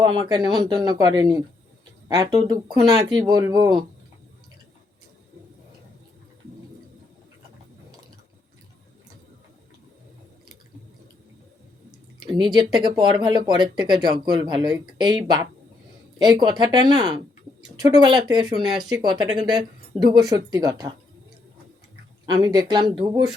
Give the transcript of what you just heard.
আমাকে নেমন্তন্ন করেনি। এত দুঃখ না কি বলবো। নিজের থেকে পর ভালো, পরের থেকে জঙ্গল ভালো। এই কথাটা না ছোটোবেলা থেকে শুনে আসছি, কথাটা কিন্তু ধ্রুব সত্যি কথা। আমি দেখলাম ধ্রুব।